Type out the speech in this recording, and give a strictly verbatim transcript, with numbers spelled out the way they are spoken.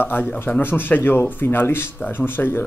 O sea, no es un sello finalista, es un sello.